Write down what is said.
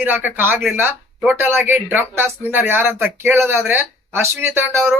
ಹಾಕಕ್ ಆಗ್ಲಿಲ್ಲ. ಟೋಟಲ್ ಆಗಿ drum task winner ಯಾರಂತ ಕೇಳೋದಾದ್ರೆ ಅಶ್ವಿನಿ ತಂಡ ಅವರು.